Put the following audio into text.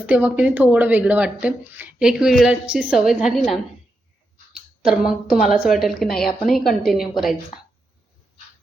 तेव्हा की नाही थोडं वेगळं वाटतं. एक वेळाची सवय झाली ना, तर मग तुम्हाला असं वाटेल की नाही, आपणही कंटिन्यू करायचं.